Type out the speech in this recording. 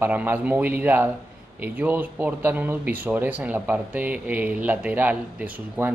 Para más movilidad. Ellos portan unos visores en la parte lateral de sus guantes.